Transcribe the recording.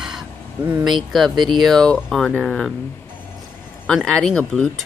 Make a video on adding a Bluetooth.